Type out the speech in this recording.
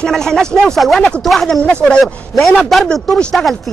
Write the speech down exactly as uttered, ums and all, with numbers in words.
إحنا ما لحقناش نوصل، وأنا كنت واحدة من الناس قريبه، لقينا الضرب والطوب اشتغل فيه.